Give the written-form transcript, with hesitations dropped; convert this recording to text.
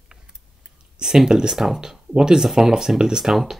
Simple discount. What is the formula of simple discount?